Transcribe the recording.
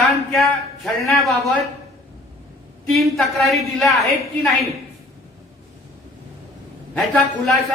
छळण्याबाबत तीन तक्रारी दिल्या आहेत की नाही, ह्याचा खुलासा.